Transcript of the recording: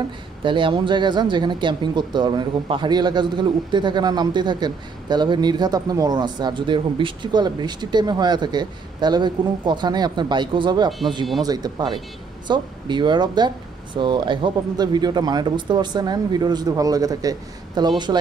তাহলে এমন জায়গায় যান যেখানে ক্যাম্পিং করতে পারবেন। এরকম পাহাড়ি এলাকা যদি খালি উঠতে থাকেন আর নামতেই থাকেন, তাহলে ভাই নির্ঘাত আপনার মরণ আছে। আর যদি এরকম বৃষ্টির টাইমে হয়ে থাকে, তাহলে ভাই কোনো কথা নেই, আপনার বাইকও যাবে, আপনার জীবনও যাইতে পারে। So beware of that. So I hope আপনাদের ভিডিওটা মানেটা বুঝতে পারছেন, অ্যান্ড ভিডিওটা যদি ভালো লেগে থাকে তাহলে অবশ্যই।